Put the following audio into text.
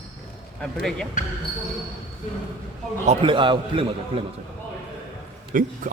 아, 블랙이야? 아, 블랙, 아, 블랙 맞아요. 블랙 맞아요. 응?